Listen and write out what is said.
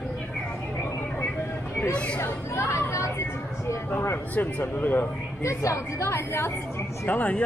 这饺子都还是要自己煎。当然，现成的这个。这饺子都还是要自己煎。当然要。